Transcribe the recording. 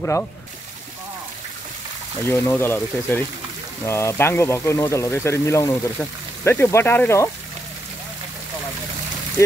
कुरा हो। यो नोजलहरू चाहिँ यसरी बाङ्गो भएको नोजलहरू यसरी मिलाउनु हुँदो रहेछ। त्यो बटारेर हो। ए।